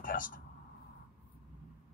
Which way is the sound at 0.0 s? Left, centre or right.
Left.